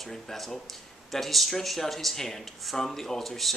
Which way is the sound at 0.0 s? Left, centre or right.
Centre.